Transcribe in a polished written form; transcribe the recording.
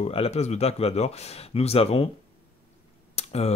À la place de Dark Vador, nous avons